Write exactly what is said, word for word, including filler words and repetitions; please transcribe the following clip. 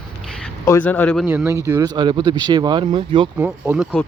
O yüzden arabanın yanına gidiyoruz. Arabada bir şey var mı yok mu onu kontrol.